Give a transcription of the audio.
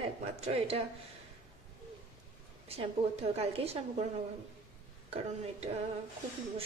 একমাত্র এটা শ্যাম্পু করতে হবে, কালকেই শ্যাম্পু করে নেবো আমি, কারণ এটা খুব।